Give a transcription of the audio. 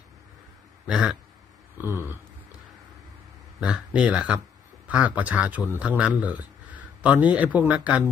นะฮะ นะนี่แหละครับ ภาคประชาชนทั้งนั้นเลย ตอนนี้ไอ้พวกนักการ